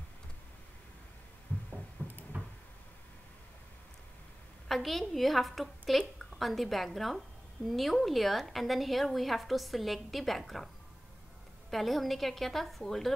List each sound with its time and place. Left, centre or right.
1.5 s a sound: left
4.6 s a woman's voice: centre
11.7 s a woman's voice: centre